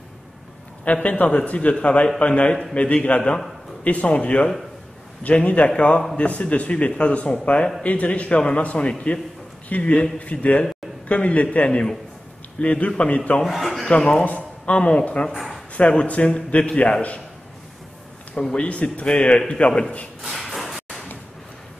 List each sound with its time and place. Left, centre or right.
1.0 s a man's voice: left
13.5 s a man's voice: centre
13.8 s a man's voice: left
14.2 s a sound: left
14.8 s a man's voice: left
15.3 s a sound: centre
15.7 s a man's voice: left
18.5 s a man's voice: left
20.2 s a sound: centre